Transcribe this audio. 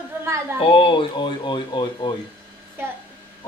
אוי, אוי, אוי, אוי, אוי.